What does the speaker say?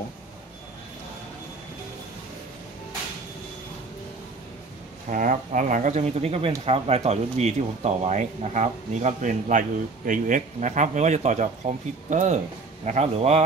ครับอันหลังก็จะมีตัวนี้ก็เป็นครับลายต่อ USB ที่ผมต่อไว้นะครับ นี่ก็เป็นลาย AUX นะครับ ไม่ว่าจะต่อจากคอมพิวเตอร์นะครับ หรือว่า